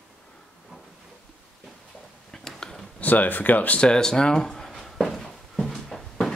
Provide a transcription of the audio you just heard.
So if we go upstairs now,